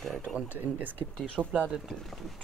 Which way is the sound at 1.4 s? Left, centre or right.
Right.